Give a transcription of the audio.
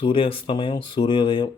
సూర్యాస్తమయం, సూర్యోదయం.